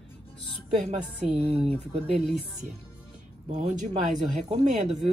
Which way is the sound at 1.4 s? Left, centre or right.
Right.